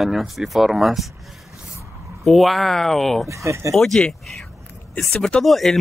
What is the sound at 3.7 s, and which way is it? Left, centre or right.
Speech, centre.